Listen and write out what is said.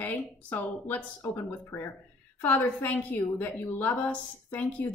Okay, so let's open with prayer. Father, thank you that you love us. Thank you.